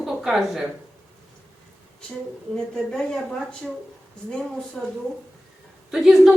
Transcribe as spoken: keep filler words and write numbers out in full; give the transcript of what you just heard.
Каже. Чи не тебе я бачив з ним у саду? Тоді знову.